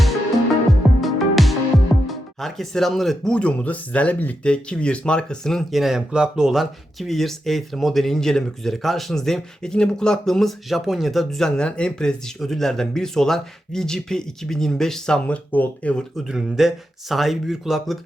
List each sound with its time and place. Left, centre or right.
0.7 s music: centre
2.0 s speech: centre
3.3 s speech: left
12.4 s speech: centre
15.3 s speech: left
16.3 s speech: centre